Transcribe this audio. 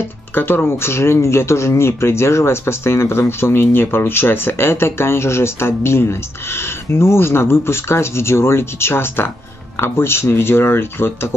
Которому, к сожалению, я тоже не придерживаюсь постоянно, потому что у меня не получается, это, конечно же, стабильность. Нужно выпускать видеоролики часто. Обычные видеоролики вот такого.